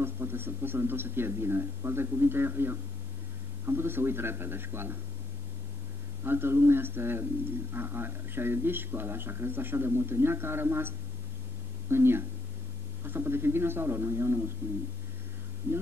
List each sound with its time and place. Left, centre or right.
0.0 s speech: right
6.2 s speech: right